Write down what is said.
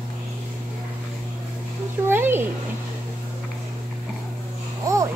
That's right. Oh.